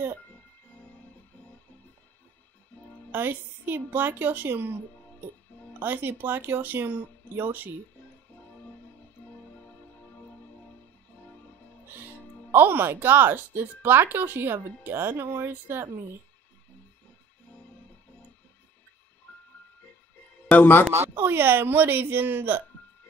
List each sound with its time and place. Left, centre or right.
3.1 s speech: right
5.8 s speech: right
9.2 s music: left
12.5 s speech: right
19.3 s music: left
20.5 s speech: left
20.9 s speech: right